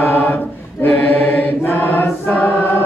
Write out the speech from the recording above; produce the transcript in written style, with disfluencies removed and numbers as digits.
להתנשא.